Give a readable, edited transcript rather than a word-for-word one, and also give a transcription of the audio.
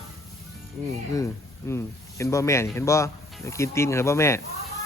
เห็นบ่แม่นี่เห็นบ่กินตีนเห็นบ่แม่